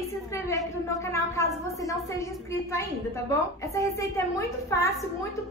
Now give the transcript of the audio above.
E se inscrever aqui no meu canal caso você não seja inscrito ainda, tá bom? Essa receita é muito fácil, muito